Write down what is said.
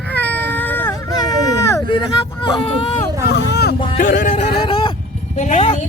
นี่นะครับ ตรงจุดที่เรานัดกันไว้ เธอเธอเธอเธอเธอ เวลานี้